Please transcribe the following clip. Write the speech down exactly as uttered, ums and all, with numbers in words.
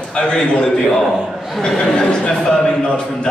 I really wanted the R. An affirming nod from